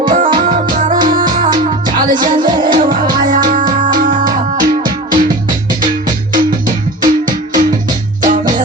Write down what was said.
મારા ચાલશે લેવાયા. તમે.